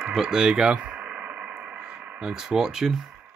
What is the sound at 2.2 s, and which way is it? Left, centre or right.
Speech, centre.